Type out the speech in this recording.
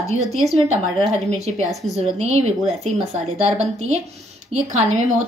होती है, इसमें टमाटर, हरी मिर्ची, प्याज की ज़रूरत नहीं है, बिल्कुल ऐसे ही मसालेदार बनती है। ये खाने में बहुत।